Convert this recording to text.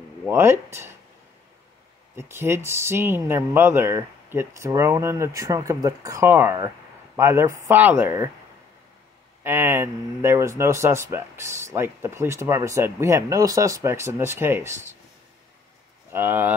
What? The kids seen their mother get thrown in the trunk of the car by their father, and there was no suspects. Like, the police department said, we have no suspects in this case.